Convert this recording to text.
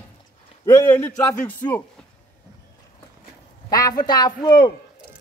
Wei yɛ ni traffic so. Taafo taafo o.